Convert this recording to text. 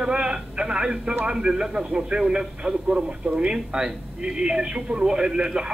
بقى أنا عايز طبعا للجنة الخماسيه والناس اتحاد الكورة المحترمين يشوفوا اللي.